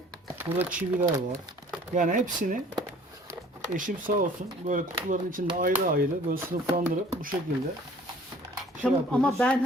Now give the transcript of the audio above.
Burada çiviler var. Yani hepsini eşim sağ olsun böyle kutuların içinde ayrı ayrı böyle sınıflandırıp bu şekilde şey Tamam ama yapıyoruz. ben